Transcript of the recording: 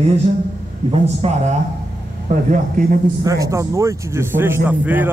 E vamos parar para ver a queima dos fogos. Nesta noite de sexta-feira,